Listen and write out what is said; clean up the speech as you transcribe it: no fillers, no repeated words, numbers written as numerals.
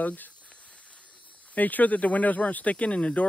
Made sure that the windows weren't sticking and the door